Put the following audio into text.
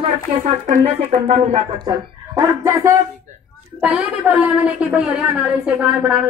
वर्ग के साथ कंधे से कंधा मिलाकर चल। और जैसे पहले भी बोला मैंने कि भाई हरियाणा वाले से गाने बनाने।